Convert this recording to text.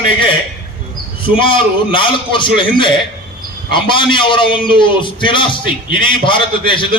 ಸುಮಾರು 4 ವರ್ಷಗಳ ಹಿಂದೆ ಅಂಬಾನಿ ಅವರ ಒಂದು ಸ್ಥಿರಾಸ್ತಿ ಇಡೀ ಭಾರತ ದೇಶದಲ್ಲಿ.